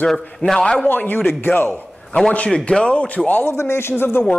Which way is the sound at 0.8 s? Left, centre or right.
Left.